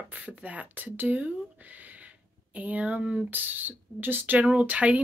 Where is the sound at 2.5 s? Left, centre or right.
Centre.